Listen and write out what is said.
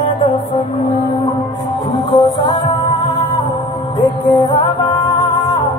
दफन, उनको जरा देखे हवा।